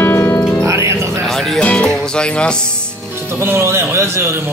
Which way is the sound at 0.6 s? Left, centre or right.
Right.